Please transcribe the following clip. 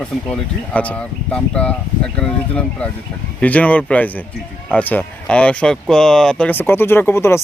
Quality. আর দামটা একবারে reasonable প্রাইসে থাকবে। রিজনেবল প্রাইসে। জি। আচ্ছা, আর আপনার কাছে কত জোড়া কবুতর আছে?